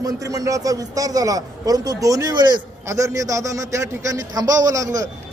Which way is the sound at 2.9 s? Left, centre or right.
Right.